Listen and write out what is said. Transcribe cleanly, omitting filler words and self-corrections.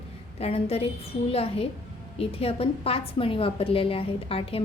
त्यानंतर एक फूल आहे. इथे आपण 5 मणी वापरलेले आहेत. 8.